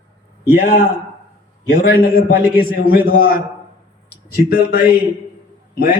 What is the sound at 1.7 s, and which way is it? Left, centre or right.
A man's voice, left.